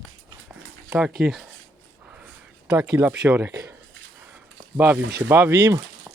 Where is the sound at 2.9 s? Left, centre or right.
Centre.